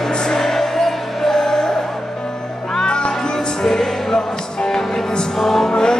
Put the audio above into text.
I could stay lost in this moment.